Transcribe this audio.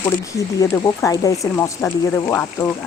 করে ঘি দিয়ে দেবো, ফ্রাইড রাইসের মশলা দিয়ে দেবো, আতর।